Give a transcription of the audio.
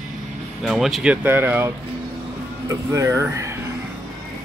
Now once you get that out of there,